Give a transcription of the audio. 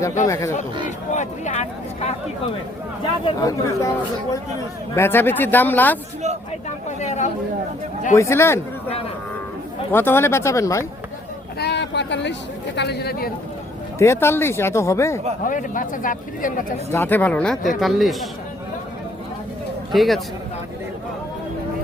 কম, 1000 কম। বেচা বেচির দাম লাস্ট কইছিলেন কত হলে বেচাবেন ভাই? 45, 43 দিয়ে। 43 এত হবে? বাচ্চা জাত ফ্রি দেন বাচ্চা। যাতে ভালো না, 43। ঠিক আছে।